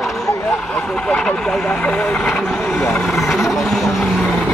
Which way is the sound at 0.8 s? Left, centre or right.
Centre.